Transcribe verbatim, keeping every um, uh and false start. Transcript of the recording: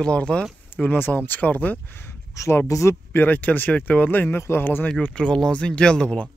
Ularda o'lmasam chiqardi. Shular buzib bu yerga kelish kerak dedilar. Endi xudo xohlasa ko'rib turganlaringizdan keldi bular.